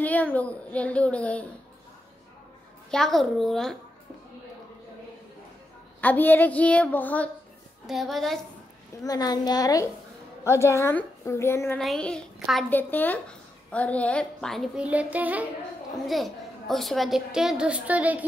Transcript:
हम लोग जल्दी उठ गए। क्या कर रहे हो? अब ये देखिए बहुत ज़बरदस्त बनाने जा रहे और जब हम वीडियो बनाएंगे काट देते हैं और पानी पी लेते हैं, समझे। और उसके बाद देखते हैं दोस्तों। देखिए।